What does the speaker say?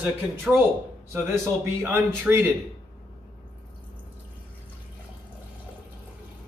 A control, so this will be untreated.